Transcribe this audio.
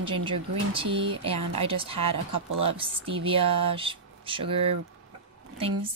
Ginger green tea, and I just had a couple of stevia sugar things.